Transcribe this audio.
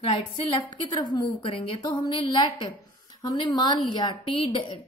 Right से left की तरफ मूव करेंगे। तो हमने मान लिया टी।